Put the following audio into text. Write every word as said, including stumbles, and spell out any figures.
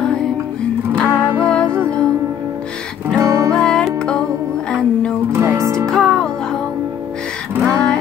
When I was alone, nowhere to go and no place to call home. My